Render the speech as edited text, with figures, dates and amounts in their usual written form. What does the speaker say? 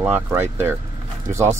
Lock right there. There's also